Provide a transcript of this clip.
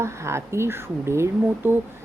হাতির শুঁড়ের মতো।